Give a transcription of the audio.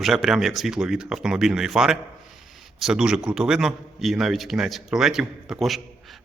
Вже прям як світло від автомобільної фари. Все дуже круто видно, і навіть в кінець ролетів також.